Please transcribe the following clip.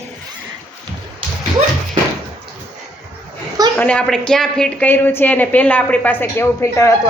અને આપણે ક્યાં ફિટ કર્યું છે અને પહેલાં આપણી પાસે કેવું ફિલ્ટર હતું.